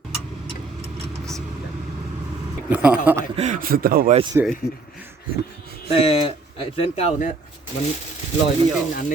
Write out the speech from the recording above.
สตอไว้เฉย แต่ไอ้เส้นเก้าเนี่ยมันลอยมันเป็นอัน